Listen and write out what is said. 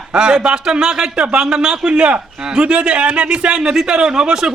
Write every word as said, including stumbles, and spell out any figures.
হ্যাঁ। এই বাসটা না কাটতা বান্ডা না খুললা হ্যাঁ। যদি ওই যে এনে নিচে আইনা দিতে পারো অবশ্যই।